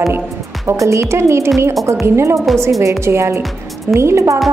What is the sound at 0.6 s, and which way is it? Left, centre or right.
A woman's voice, right.